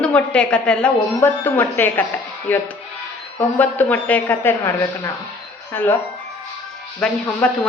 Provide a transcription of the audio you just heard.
ಮೊಟ್ಟೆಯ ಕತೆ ಅಲ್ಲ, 9 ಮೊಟ್ಟೆಯ ಕತೆ. ಇವತ್ತು 9 ಮೊಟ್ಟೆಯ ಕತೆ ಮಾಡಬೇಕು ನಾವು, ಅಲ್ವಾ? ಬನ್ನಿ, 9.